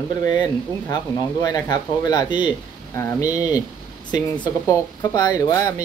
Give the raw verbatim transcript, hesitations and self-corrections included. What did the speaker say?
บริเวณอุ้งเท้าของน้องด้วยนะครับ เพราะเวลาที่ มีสิ่งสกปรกเข้าไปหรือว่ามี